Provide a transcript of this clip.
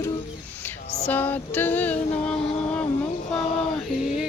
ست نام Waheguru.